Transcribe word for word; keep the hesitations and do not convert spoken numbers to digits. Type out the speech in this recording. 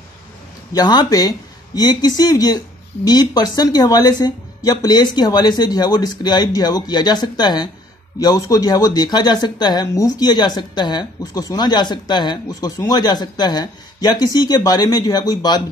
यहाँ पे ये किसी भी पर्सन के हवाले से या प्लेस के हवाले से जो है वो डिस्क्राइब जो है वो किया जा सकता है, या उसको जो है वो देखा जा सकता है, मूव किया जा सकता है, उसको सुना जा सकता है, उसको सूंघा जा सकता है, या किसी के बारे में जो है कोई बात।